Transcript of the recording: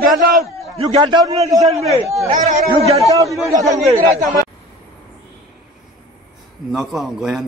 Get out! You get out in a decent way. You get out in a decent way. नको गोंयान.